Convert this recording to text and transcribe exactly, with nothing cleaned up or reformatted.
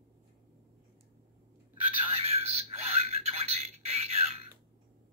The time is one twenty A M.